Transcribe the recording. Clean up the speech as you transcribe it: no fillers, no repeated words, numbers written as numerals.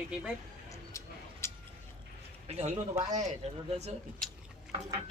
Cái bếp. Anh hứng luôn nó bã đây cho nó đỡ rớt.